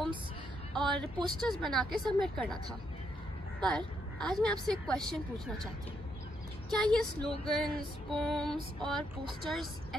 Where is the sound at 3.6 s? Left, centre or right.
Centre.